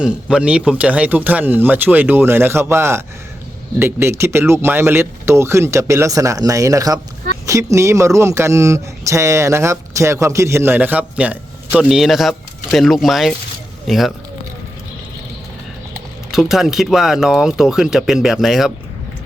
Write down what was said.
วันนี้ผมจะให้ทุกท่านมาช่วยดูหน่อยนะครับว่า เด็กๆที่เป็นลูกไม้เมล็ดโตขึ้นจะเป็นลักษณะไหนนะครับ คลิปนี้มาร่วมกันแชร์นะครับ แชร์ความคิดเห็นหน่อยนะครับเนี่ยต้นนี้นะครับเป็นลูกไม้นี่ครับ ทุกท่านคิดว่าน้องโตขึ้นจะเป็นแบบไหนครับ